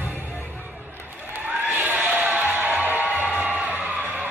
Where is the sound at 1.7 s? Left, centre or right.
Right.